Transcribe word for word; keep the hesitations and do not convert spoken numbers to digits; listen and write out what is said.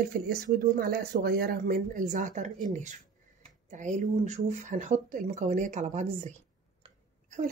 فلفل أسود، ومعلقة صغيرة من الزعتر الناشف. تعالوا نشوف هنحط المكونات على بعض إزاي. أول.